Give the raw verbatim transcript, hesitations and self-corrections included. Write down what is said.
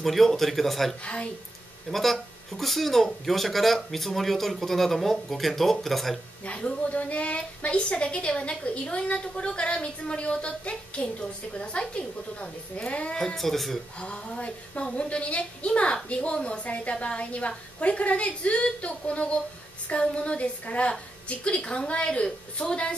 積もりをお取りください。はい。また複数の業者から見積もりを取ることなどもご検討ください。なるほどね。まあ、一社だけではなくいろんなところから見積もりを取って検討してくださいっていうことなんですね。はい、そうです。はい。まあ、本当にね、今リフォームをされた場合にはこれからねずっとこの後使うものですから、じっくり考える、相談。